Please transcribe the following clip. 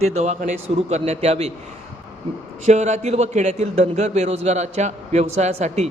दवाखाने सुरू करण्यात यावे. शहरातील व खेड्यातील धनगर बेरोजगाराच्या व्यवसायासाठी.